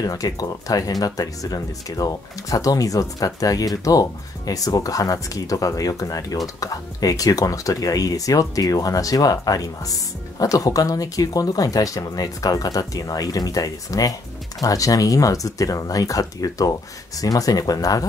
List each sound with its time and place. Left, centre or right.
0.0 s speech: left